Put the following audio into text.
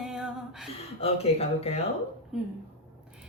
오케이, 가볼까요?